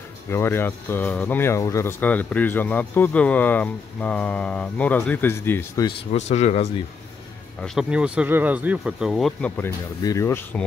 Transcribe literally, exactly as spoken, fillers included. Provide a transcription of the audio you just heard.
Говорят, ну, мне уже рассказали, привезено оттуда, но разлито здесь, то есть вэ эс жэ разлив. А чтоб не вэ эс жэ разлив, это вот, например, берешь, смотришь.